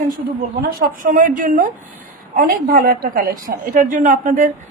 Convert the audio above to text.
শুধু বলবো না, সব সময়ের জন্য অনেক ভালো একটা কালেকশন। এটার জন্য আপনাদের।